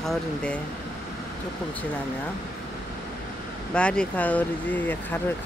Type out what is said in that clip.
가을인데 조금 지나면 말이 가을이지.